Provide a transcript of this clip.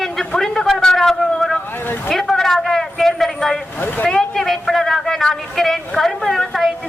என்று புரிந்து கொள்பவராகவும் இருப்பவராக தேர்ந்தெடுங்கள். சுயேட்சை வேட்பாளராக நான் நிற்கிறேன். கரும்பு விவசாயத்தின்.